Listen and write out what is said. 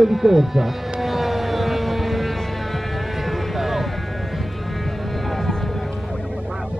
Di corsa.